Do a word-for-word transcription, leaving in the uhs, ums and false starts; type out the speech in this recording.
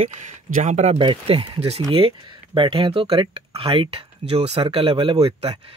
जहाँ पर आप बैठते हैं, जैसे ये बैठे हैं तो करेक्ट हाइट जो सर का लेवल है वो इतना है।